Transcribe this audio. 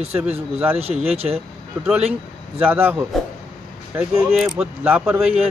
इससे भी गुजारिश ये है पेट्रोलिंग ज़्यादा हो, के लिए बहुत लापरवाही है।